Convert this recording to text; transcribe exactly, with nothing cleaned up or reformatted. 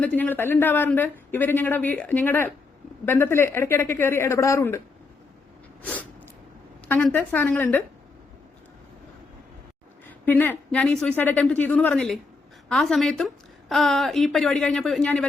ഞങ്ങൾ തല്ലുണ്ടാവാറുണ്ട്. ഇവർ ഞങ്ങളുടെ ഞങ്ങളുടെ ബന്ധത്തിൽ ഇടയ്ക്കിടയ്ക്ക് കയറി ഇടപെടാറുണ്ട്. അങ്ങനത്തെ സാധനങ്ങളുണ്ട്. പിന്നെ ഞാൻ ഈ സൂയിസൈഡ് അറ്റംപ്റ്റ് ചെയ്തു എന്ന് പറഞ്ഞില്ലേ, ആ സമയത്തും ആ, ഈ പരിപാടി കഴിഞ്ഞപ്പോൾ ഞാൻ ഇവരെ.